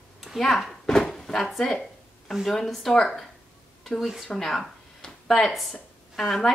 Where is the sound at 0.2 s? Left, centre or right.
Centre.